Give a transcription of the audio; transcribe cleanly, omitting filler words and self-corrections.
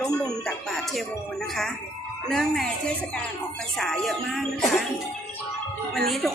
ร่วมบุญตักบาตรเทโวนะคะ เนื่องในเทศกาลออกพรรษาเยอะมากนะคะ วันนี้ทุก